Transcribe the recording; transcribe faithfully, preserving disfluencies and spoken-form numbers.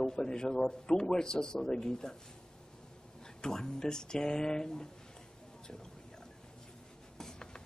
Upanishad or two verses of the Gita to understand.